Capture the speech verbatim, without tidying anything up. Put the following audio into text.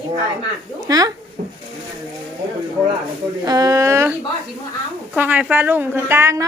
ฮะ เออ ของไอ้ฟ้าลุงข้างกลางเนาะ.